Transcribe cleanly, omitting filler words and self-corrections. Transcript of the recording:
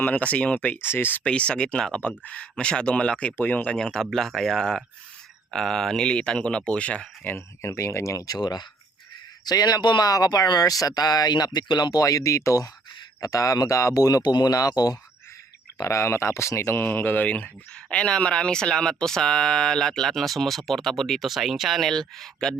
Naman kasi yung space sa gitna kapag masyadong malaki po yung kanyang tabla, kaya niliitan ko na po siya. Yan po yung kanyang itsura. So yan lang po mga ka-farmers at in-update ko lang po kayo dito at mag-aabono po muna ako para matapos na itong gagawin. Ayan na, maraming salamat po sa lahat-lahat na sumusuporta po dito sa aking channel. God